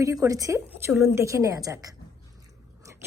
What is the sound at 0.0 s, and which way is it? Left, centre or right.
A woman's voice, centre.